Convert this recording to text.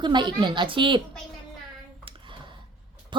ขึ้นมาอีกหนึ่งอาชีพ ไปนานๆ